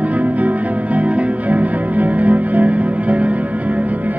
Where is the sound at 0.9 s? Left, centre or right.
Right.